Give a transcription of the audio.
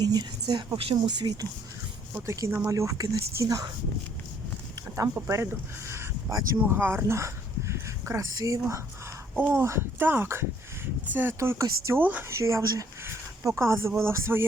Це по всьому світу. Отакі намальовки на стінах. А там попереду бачимо гарно, красиво. О, так, це той костьол, що я вже показувала в своєму.